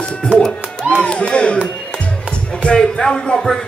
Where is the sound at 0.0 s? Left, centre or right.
Left.